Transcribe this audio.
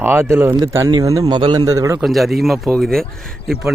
ஆற்றுல வந்து தண்ணி வந்து முதல்ல இருந்ததை விட கொஞ்சம் அதிகமாக போகுது. இப்போ.